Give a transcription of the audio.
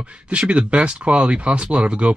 This should be the best quality possible out of a GoPro.